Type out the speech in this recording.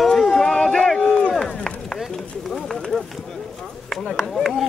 Victoire en deck.